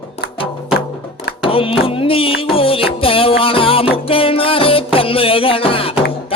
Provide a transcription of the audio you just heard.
முன்னி உதித்தவனா முக்கணரே தன்மகனா.